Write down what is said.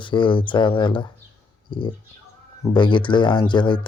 शेळी चारायला. बघितलंय अंजीर.